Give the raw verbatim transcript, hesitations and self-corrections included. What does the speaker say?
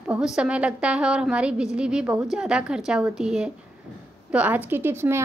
बहुत समय लगता है और हमारी बिजली भी बहुत ज़्यादा खर्चा होती है। तो आज की टिप्स में।